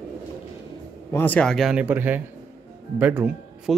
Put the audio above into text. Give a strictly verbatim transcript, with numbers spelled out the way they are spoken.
वहाँ से आगे आने पर है बेडरूम, फुल।